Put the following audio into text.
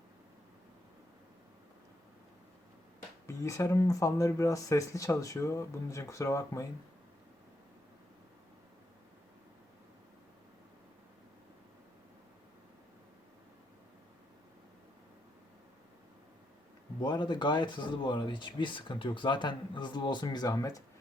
Bilgisayarımın fanları biraz sesli çalışıyor. Bunun için kusura bakmayın. Bu arada gayet hızlı bu arada. Hiçbir sıkıntı yok. Zaten hızlı olsun bir zahmet.